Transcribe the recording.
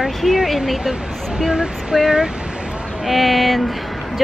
Here in Native Spirit Square, and